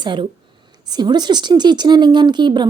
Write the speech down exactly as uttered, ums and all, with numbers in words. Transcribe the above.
శివుడు సృష్టించి ఇచ్చిన లింగానికి బ్రహ్మ.